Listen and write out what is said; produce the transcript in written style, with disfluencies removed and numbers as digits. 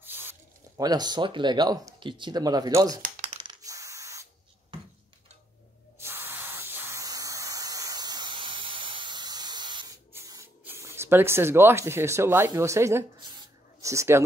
Olha só que legal, que tinta maravilhosa. Espero que vocês gostem, deixem o seu like de vocês, né? Se inscreve.